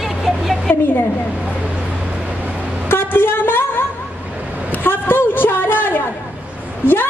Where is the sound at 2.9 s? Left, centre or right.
Left.